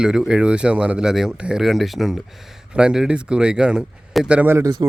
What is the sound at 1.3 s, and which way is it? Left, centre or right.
Speech, right.